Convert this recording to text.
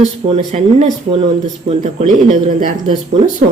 Spoon, ಸಣ್ಣ spoon ಒಂದು spoon ತಗೊಳ್ಳಿ, ಇಲ್ಲಾಂದ್ರೆ ಒಂದು ಅರ್ಧ ಸ್ಪೂನು.